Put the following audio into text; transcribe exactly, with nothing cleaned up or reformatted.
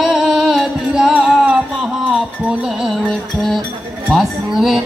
දිරා මහා පොළවට පස්.